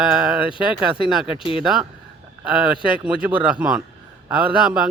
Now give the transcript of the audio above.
ஷேக் ஹசீனா கட்சி தான் ஷேக் முஜிபுர் ரஹ்மான் அவர் தான்.